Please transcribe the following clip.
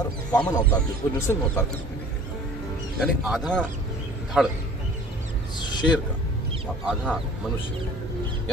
वामन अवतार के, नृसिंह अवतार के रूप में दिखेगा, यानी आधा धड़ शेर का और आधा मनुष्य का।